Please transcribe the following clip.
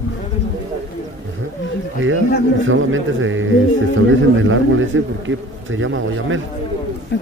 Ella solamente se establece en el árbol ese porque se llama Oyamel.